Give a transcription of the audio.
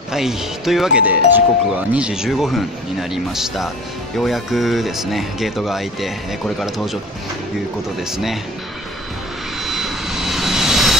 はい、というわけで時刻は2時15分になりました。ようやくですね、ゲートが開いて、これから登場ということですね。